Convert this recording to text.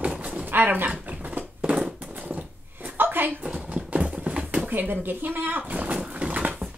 I don't know. Okay. Okay, I'm going to get him out.